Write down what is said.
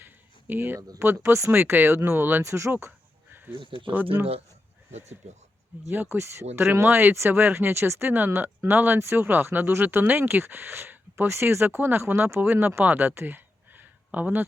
І посмикає одну ланцюжок. І ось частина на цепях. Якось Ланцюгах. Тримається верхня частина на ланцюгах, на дуже тоненьких. По всіх законах вона повинна падати. А вона